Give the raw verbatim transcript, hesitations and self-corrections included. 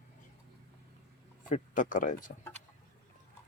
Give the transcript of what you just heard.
Fit करायचं.